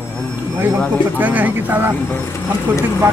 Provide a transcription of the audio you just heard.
भाई हमको पता नहीं कि ताला, हम सोचे।